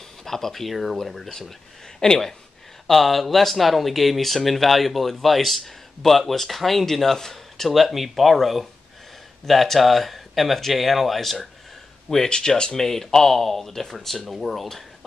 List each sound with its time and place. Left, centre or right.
0.2 s speech: centre
2.9 s speech: centre
12.3 s speech: left
12.7 s speech: centre